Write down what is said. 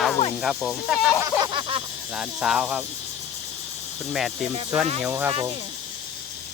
าวบึงครับผม หลานสาวครับ คุณแม่ติ๋มสวนหิวครับผม